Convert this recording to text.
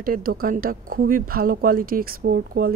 দোকানটা খুবই ভালো quality, export quality.